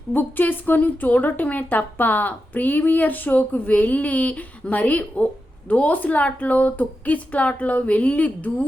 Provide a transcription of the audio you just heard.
Book చేసుకొని చూడటమే తప్ప ప్రీమియర్ షోకు వెళ్ళి మరి దోసులాట్లో తొక్కిస్లాట్లో వెళ్ళి.